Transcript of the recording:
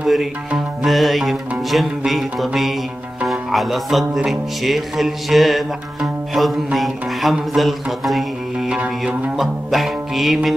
نايم جنبي طبيب، على صدري شيخ الجامع، حضني حمزة الخطيب. يمه بحكي من.